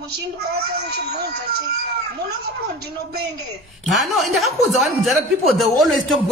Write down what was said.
Muchindibata muchibvunza chi munofunga ndinopenge. Hano ndakakuudza wani kudhara, people, they will always talk.